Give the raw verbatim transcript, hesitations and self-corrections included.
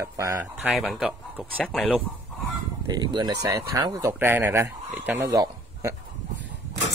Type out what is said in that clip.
Và thay bằng cột, cột sắt này luôn. Thì bữa này sẽ tháo cái cột tre này ra để cho nó gọn.